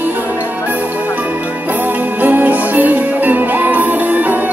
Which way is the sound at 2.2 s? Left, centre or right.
Right.